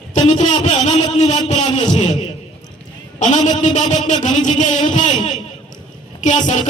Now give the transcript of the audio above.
તો મિત્રો, આપણે અનામતની વાત પર આવીએ છીએ. અનામતની બાબતમાં ઘણી જગ્યાએ એવું થાય કે આ સરકાર.